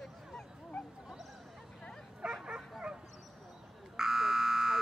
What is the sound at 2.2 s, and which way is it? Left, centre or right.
Bow-wow, right.